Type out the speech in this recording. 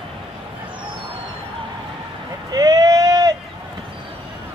Change.